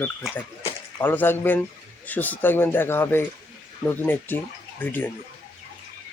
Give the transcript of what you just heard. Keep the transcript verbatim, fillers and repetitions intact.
করে থাকি। ভালো থাকবেন, সুস্থ থাকবেন, দেখা হবে নতুন একটি ভিডিও নিয়ে।